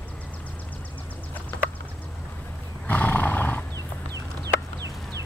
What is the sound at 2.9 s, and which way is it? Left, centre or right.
Roar, left.